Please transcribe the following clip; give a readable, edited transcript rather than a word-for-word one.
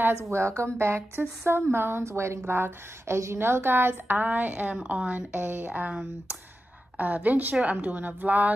Guys, welcome back to Symone's Wedding Vlog. As you know, guys, I am on a venture. I'm doing a vlog.